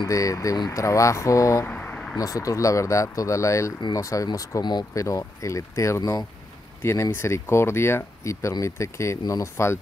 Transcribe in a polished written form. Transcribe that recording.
De un trabajo. Nosotros, la verdad, toda la él no sabemos cómo, pero el Eterno tiene misericordia y permite que no nos falte.